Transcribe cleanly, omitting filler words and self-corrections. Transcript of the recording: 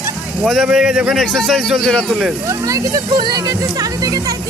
মজা পেয়ে গেছে, ওখানে এক্সারসাইজ চলছে রাতুলের। কিছু খুলে গেছে শাড়ি থেকে, তাই।